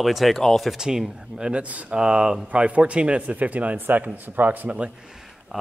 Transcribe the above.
Probably take all 15 minutes, probably 14 minutes and 59 seconds approximately.